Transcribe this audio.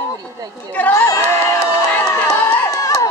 無理。痛い。